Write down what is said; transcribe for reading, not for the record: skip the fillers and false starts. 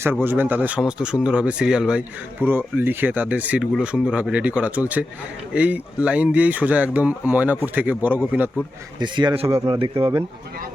বসবেন তাদের সমস্ত সুন্দরভাবে সিরিয়াল বাই পুরো লিখে তাদের সিটগুলো সুন্দরভাবে রেডি করা চলছে। এই লাইন দিয়েই সোজা একদম ময়নাপুর থেকে বড় গোপীনাথপুর যে সিআরএস হবে আপনারা দেখতে পাবেন।